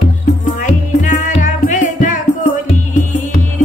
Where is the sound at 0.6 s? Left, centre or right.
Left.